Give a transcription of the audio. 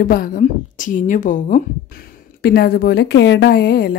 ഭാഗം ചീഞ്ഞു പോകും. പിന്നെ അതുപോലെ കേടായ ഇല.